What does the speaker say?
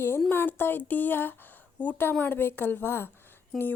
ಏನು ಮಾಡ್ತಾ ಇದ್ದೀಯಾ? ಊಟ ಮಾಡಬೇಕಲ್ವಾ ನೀವು?